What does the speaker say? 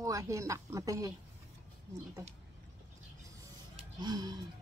អូហ៊ានដាក់ម្ទេសទេម្ទេស។